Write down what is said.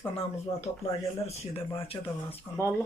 Ispanağımız var, toplar geliriz. Şeyde bahçede var ıspanak. Vallahi.